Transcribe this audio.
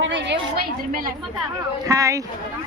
Hi.